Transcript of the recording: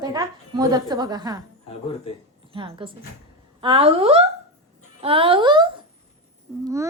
का मोदकचं बघा हा. हा, घोरते. हा, कसं आऊ आऊ.